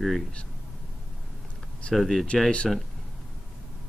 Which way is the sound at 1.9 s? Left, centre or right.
Centre.